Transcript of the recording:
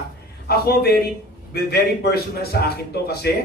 Ako, very, very personal sa akin to kasi.